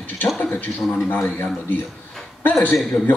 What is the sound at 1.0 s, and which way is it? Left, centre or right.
Speech, left.